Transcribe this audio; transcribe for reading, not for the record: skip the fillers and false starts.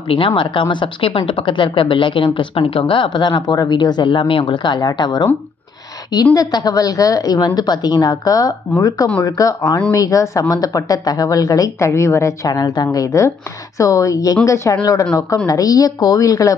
அப்படின்னா மறக்காமல் சப்ஸ்கிரைப் பண்ணிட்டு பக்கத்தில் இருக்கிற பெல் ஐக்கனையும் ப்ரெஸ் பண்ணிக்கோங்க. அப்போ தான் நான் போகிற வீடியோஸ் எல்லாமே உங்களுக்கு அலர்ட்டாக வரும். இந்த தகவல்கள் வந்து பார்த்தீங்கன்னாக்கா முழுக்க முழுக்க ஆன்மீக சம்மந்தப்பட்ட தகவல்களை தழுவி வர சேனல் தாங்க இது. ஸோ எங்கள் சேனலோட நோக்கம் நிறைய கோவில்களை